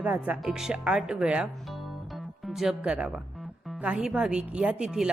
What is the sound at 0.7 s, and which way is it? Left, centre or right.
Speech, right.